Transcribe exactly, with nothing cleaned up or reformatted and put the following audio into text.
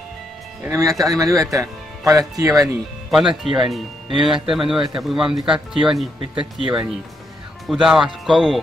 Jmenuje se jmenujete, pane cílený, pane cílený, jmenujete, jmenujete, budu vám říkat cílený, vy jste cílení. Udává školu.